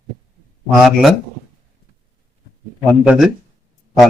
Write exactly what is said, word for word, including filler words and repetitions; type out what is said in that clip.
ஆறில் ஒன்பது. கால்.